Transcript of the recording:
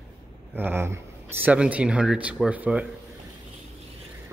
1,700 square foot.